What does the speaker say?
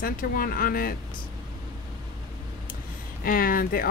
Senterwan on it. And they